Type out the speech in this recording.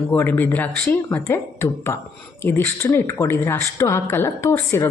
ಗೋಡಂಬಿ ದ್ರಾಕ್ಷಿ ಮತ್ತು ತುಪ್ಪ ಇದಿಷ್ಟನ್ನು ಇಟ್ಕೊಂಡಿದ್ದೀನಿ. ಅಷ್ಟು ಹಾಕಲ್ಲ, ತೋರಿಸಿರೋದು.